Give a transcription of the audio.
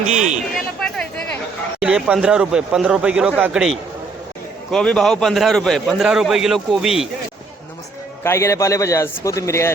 वांगी 15 रुपये, 15 रुपये किलो काकडी. कोबी भाव 15 रुपये, 15 रुपये किलो कोबी. काय गेले पालेभाजी आज? कोथिंबीर काय?